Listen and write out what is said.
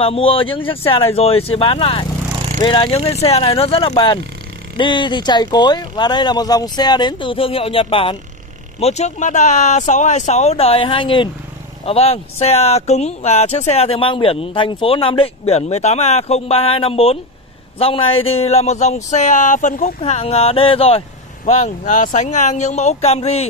Mà mua những chiếc xe này rồi thì bán lại, vì là những cái xe này nó rất là bền, đi thì chảy cối. Và đây là một dòng xe đến từ thương hiệu Nhật Bản, một chiếc Mazda 626 đời 2000. Vâng, xe cứng và chiếc xe thì mang biển thành phố Nam Định, biển 18A03254. Dòng này thì là một dòng xe phân khúc hạng D rồi. Vâng, sánh ngang những mẫu Camry.